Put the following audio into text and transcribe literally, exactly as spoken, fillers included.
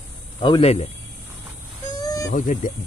अब ले ले। बहुत।